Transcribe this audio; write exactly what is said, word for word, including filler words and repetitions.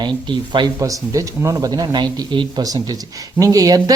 Ninety five percentage, இன்னொன்று பார்த்தீங்கன்னா ninety eight percentage. நீங்கள் எதை